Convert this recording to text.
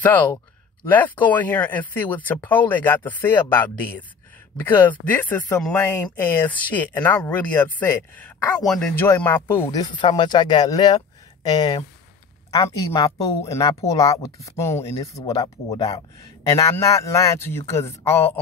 So let's go in here and see what Chipotle got to say about this. Because this is some lame ass shit and I'm really upset. I wanted to enjoy my food. This is how much I got left, and I'm eating my food and I pull out with the spoon, and this is what I pulled out. And I'm not lying to you because it's all